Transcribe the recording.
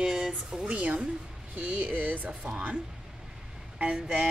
Is Liam. He is a fawn. And then